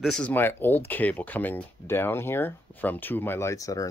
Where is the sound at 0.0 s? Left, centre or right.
Centre.